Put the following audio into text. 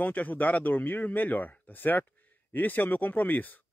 Vão te ajudar a dormir melhor, tá certo? Esse é o meu compromisso.